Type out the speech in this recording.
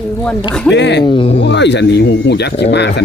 ม่วนดอก เด้ โอ้ย สันนี่ฮู้จักสิมาสัน